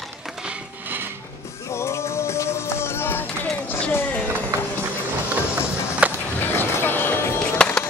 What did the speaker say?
Oh, I can't change.